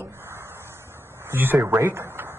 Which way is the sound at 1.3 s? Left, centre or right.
Right.